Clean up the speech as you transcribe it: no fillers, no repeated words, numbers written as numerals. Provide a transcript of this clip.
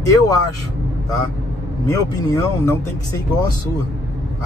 Eu acho, tá? Minha opinião não tem que ser igual à sua.